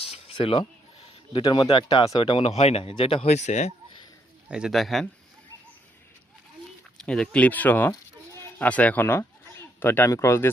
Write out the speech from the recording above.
ছিল, দুইটার মধ্যে একটা আছে, ওইটা মনে হয় নাই। যেটা হয়েছে এই যে দেখেন, এই যে ক্লিপ সহ আছে এখনও। তো এটা আমি ক্রস দিয়ে।